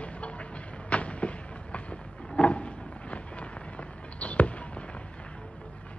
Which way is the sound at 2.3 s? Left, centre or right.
Left.